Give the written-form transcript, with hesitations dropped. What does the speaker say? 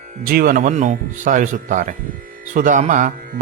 ಜೀವನವನ್ನು ಸಾಗಿಸುತ್ತಾರೆ. ಸುಧಾಮ.